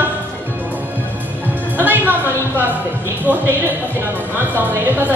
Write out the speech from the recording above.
ただいまマリンパークで飼育をしているこちらの3頭のイルカた